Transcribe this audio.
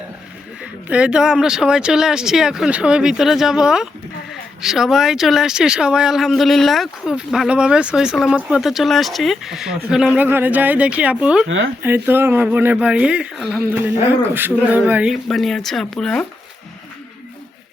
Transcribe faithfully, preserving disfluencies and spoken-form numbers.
তো এই তো আমরা সবাই চলে আসছি, এখন সবাই ভিতরে যাব। সবাই চলে আসছি, সবাই আলহামদুলিল্লাহ খুব ভালোভাবে সহি সালামত মতো চলে আসছি। এখন আমরা ঘরে যাই, দেখি আপুর। এই তো আমার বোনের বাড়ি, আলহামদুলিল্লাহ খুব সুন্দর বাড়ি বানিয়েছে আপুরা।